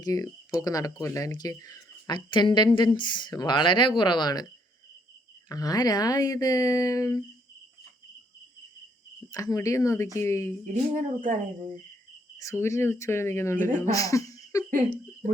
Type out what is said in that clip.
എനിക്ക് പോക്ക് നടക്കൂല. എനിക്ക് അറ്റൻഡൻസ് വളരെ കുറവാണ്. ആരാ ഇത്? ആ മുടിയൊന്ന് ഒതുക്കി. ഇനി ഇങ്ങനെ കൊടുക്കാനേ ഇത്. സൂര്യൻ ഉച്ച പോലെ നിൽക്കുന്നുണ്ടല്ലോ.